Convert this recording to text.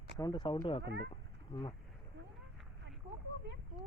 Sound കേൾക്കുന്നുണ്ട്.